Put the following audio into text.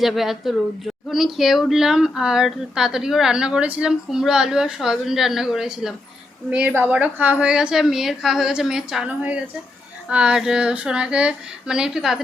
যাবে, এত রৌদ্র। এখনই খেয়ে উঠলাম, আর তাড়াতাড়ি করে রান্না করেছিলাম, কুমড়ো আলু আর সয়াবিন রান্না করেছিলাম। মেয়ের বাবারও খাওয়া হয়ে গেছে, মেয়ের খাওয়া হয়ে গেছে, মেয়ের চানও হয়ে গেছে। আর সোনাকে মানে একটু তাড়াতাড়ি।